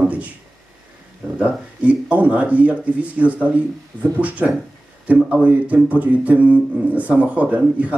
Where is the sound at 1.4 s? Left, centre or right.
Centre.